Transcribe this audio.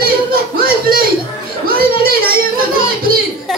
Way blade, way blade, ayama way blade.